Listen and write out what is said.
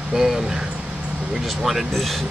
And we just wanted to